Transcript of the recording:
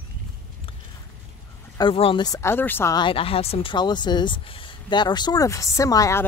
Over on this other side, I have some trellises that are sort of semi out